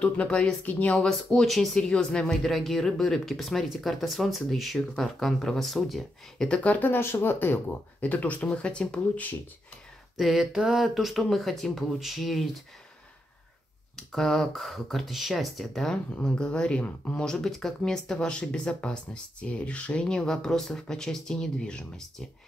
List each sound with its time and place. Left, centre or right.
0.0 s speech: centre
0.9 s speech: centre
10.1 s speech: centre
13.9 s speech: centre
16.1 s speech: centre
17.2 s speech: centre